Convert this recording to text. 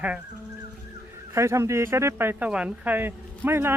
ใครทำดีก็ได้ไปสวรรค์ใครไม่ร้าย